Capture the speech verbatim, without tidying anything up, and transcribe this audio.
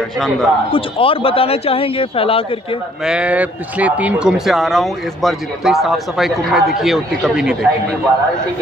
शानदार। कुछ और बताना चाहेंगे फैला करके? मैं पिछले तीन कुंभ से आ रहा हूँ, इस बार जितनी साफ सफाई कुंभ में दिखी है उतनी कभी नहीं देखी मैंने।